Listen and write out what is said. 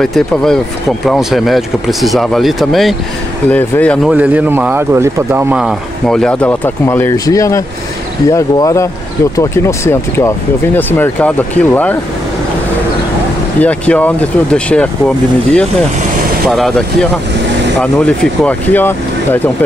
Aproveitei para comprar uns remédios que eu precisava ali também. Levei a Nulli ali numa água ali para dar uma olhada, ela tá com uma alergia, né? E agora eu tô aqui no centro aqui, ó. Eu vim nesse mercado aqui, Lar. E aqui, ó, onde eu deixei a Kombi Miria, né? Parada aqui, ó. A Nulli ficou aqui, ó. Aí tem um